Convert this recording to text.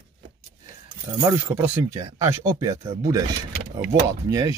Maruško, prosím tě, až opět budeš volat mě,